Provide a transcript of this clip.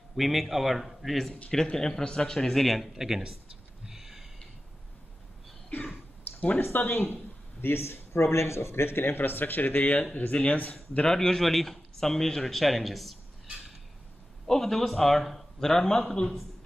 We make our critical infrastructure resilient against. When studying these problems of critical infrastructure resilience, there are usually some major challenges. Of those are, there are multiple